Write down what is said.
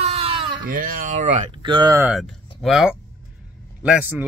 Yeah, all right, good. Well, lesson